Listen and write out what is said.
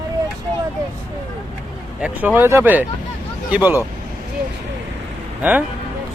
100 হয়ে যাবে কি বলো? হ্যাঁ।